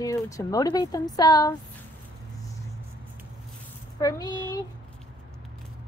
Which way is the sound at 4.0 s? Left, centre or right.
Centre.